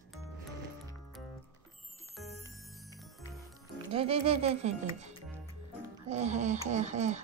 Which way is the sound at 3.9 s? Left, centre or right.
Centre.